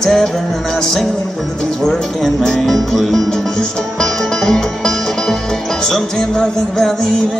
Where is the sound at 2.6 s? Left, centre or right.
Centre.